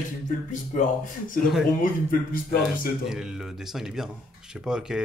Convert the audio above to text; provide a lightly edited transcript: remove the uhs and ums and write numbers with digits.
Qui me fait le plus peur. C'est la promo qui me fait le plus peur du set. Hein. Et le dessin, il est bien. Hein. Je sais pas.